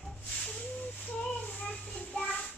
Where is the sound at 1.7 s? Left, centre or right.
Left.